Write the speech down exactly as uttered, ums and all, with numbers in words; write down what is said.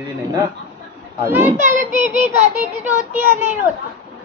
दीदी नहीं ना आज। नहीं, पहले दीदी का, दीदी रोती है नहीं रोती?